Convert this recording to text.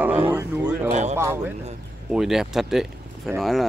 Núi bao hết. Ui đẹp thật đấy, phải nói là.